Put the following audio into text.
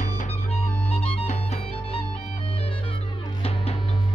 (no speech)